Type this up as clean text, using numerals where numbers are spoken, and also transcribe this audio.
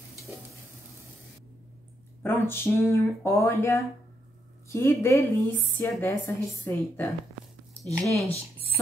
Prontinho, olha que delícia dessa receita. Gente,